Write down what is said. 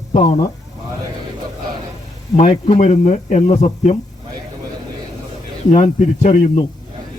ആണ് മയക്കുമരുന്ന് എന്ന സത്യം ഞാൻ തിരിച്ചറിയുന്നു.